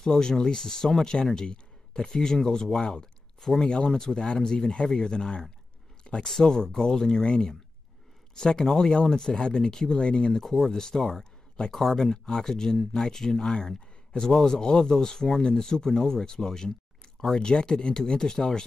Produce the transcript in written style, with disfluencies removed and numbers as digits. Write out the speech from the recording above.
Explosion releases so much energy that fusion goes wild, forming elements with atoms even heavier than iron, like silver, gold, and uranium. Second, all the elements that had been accumulating in the core of the star, like carbon, oxygen, nitrogen, iron, as well as all of those formed in the supernova explosion, are ejected into interstellar